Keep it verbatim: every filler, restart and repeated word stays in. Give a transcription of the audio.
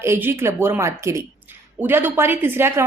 Ag क्लबवर मात केली. उद्या दुपारी तिसऱ्या.